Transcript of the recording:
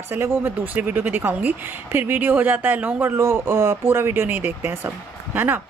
है वो मैं दूसरे वीडियो में दिखाऊंगी, फिर वीडियो हो जाता है लॉन्ग और लो पूरा वीडियो नहीं देखते हैं सब, है ना।